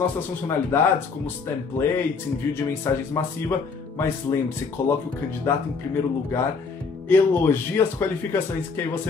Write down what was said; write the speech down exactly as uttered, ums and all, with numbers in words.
Nossas funcionalidades, como os templates, envio de mensagens massiva, mas lembre-se, coloque o candidato em primeiro lugar, elogie as qualificações, que aí você